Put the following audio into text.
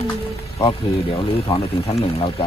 ก็คือเดี๋ยวรื้อถอนไปถึงชั้นหนึ่งเราจะ